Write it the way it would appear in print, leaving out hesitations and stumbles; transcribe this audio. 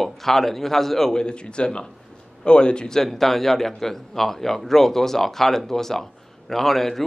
Column，因为它是二维的矩阵嘛，二维的矩阵当然要两个啊，要 row 多少，column 多少，然后呢，如